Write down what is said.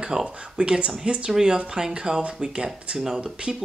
Cove. We get some history of Pinecove, we get to know the people